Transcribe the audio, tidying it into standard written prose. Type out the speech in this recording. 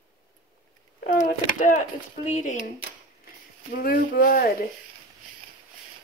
Oh, look at that. It's bleeding. Blue blood.